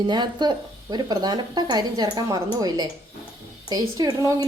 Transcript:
ഇതിനകത്ത് ഒരു പ്രധാനപ്പെട്ട കാര്യം ചേർക്കാൻ മറന്നുപോയില്ലേ? ടേസ്റ്റ് കിട്ടണമെങ്കിൽ.